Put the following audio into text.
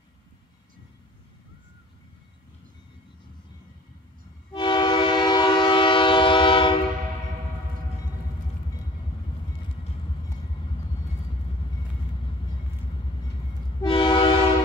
(no speech)